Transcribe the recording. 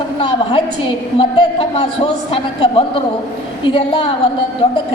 ಹಚ್ಚಿ ಮತ್ತೆ ತಮ್ಮ ಸ್ವಸ್ಥಾನಕ್ಕೆ ಬಂದರು. ಇದೆಲ್ಲ ಒಂದು ದೊಡ್ಡ.